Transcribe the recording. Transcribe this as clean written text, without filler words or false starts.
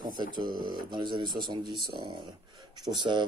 En fait, dans les années 70. Hein. Je trouve ça